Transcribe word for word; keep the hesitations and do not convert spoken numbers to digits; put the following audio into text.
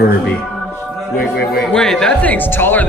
Furby. Wait, wait, wait. Wait, that thing's taller than.